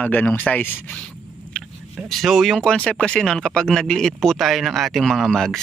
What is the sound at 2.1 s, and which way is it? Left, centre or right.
Speech, centre.